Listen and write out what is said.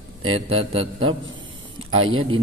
Eta tetep aya.